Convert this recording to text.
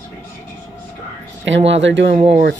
And while they're doing World War